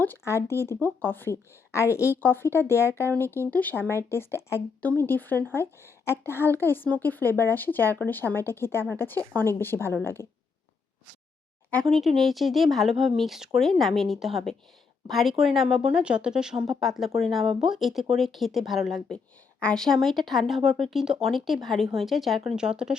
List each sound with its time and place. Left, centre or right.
0.3 s a woman's voice: left
4.8 s a woman's voice: left
9.1 s speech: right
9.5 s a woman's voice: left
11.9 s speech: centre
19.1 s speech: centre